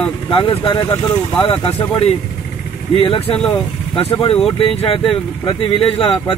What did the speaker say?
కాంగ్రెస్ కార్యకర్తలు బాగా కష్టపడి ఈ ఎలక్షన్లో కష్టపడి ఓట్లు వేయించినట్లయితే ప్రతి విలేజ్లో.